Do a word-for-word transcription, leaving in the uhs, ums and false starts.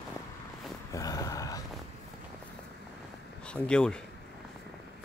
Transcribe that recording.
야, 한겨울.